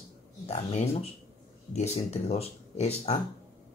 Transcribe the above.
Da menos. 10 entre 2 es a.